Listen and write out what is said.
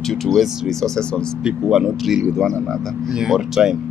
You to waste resources on people who are not real with one another or time.